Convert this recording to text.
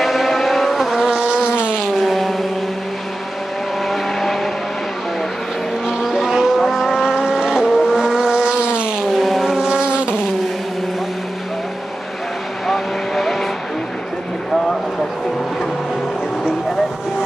Who is in the car as I speak to you in the LMP.